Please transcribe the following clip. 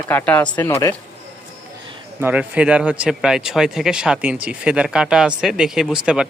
কাটা আছে নরের। নরের ফেদার হচ্ছে প্রায় 6 থেকে 7 ইঞ্চি ফেদার কাটা আছে, দেখে বুঝতে পারছেন।